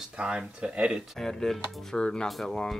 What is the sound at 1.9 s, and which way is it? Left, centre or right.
Speech, left.